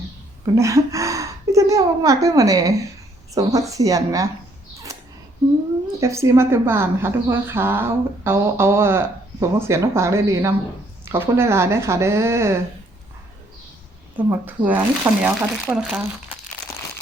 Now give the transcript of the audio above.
คุณนะ มีแต่แนวมากๆเลยมื้อนี้ ส้มผักเสี้ยนนะ FC มาแต่บ้านค่ะทุกคนค่ะ เอาส้มผักเสี้ยนมาฝากเลยดีนำ ขอบคุณหลายๆ เด้อค่ะเด้อ ตำบักถั่ว มีข้าวเหนียวค่ะทุกคนค่ะ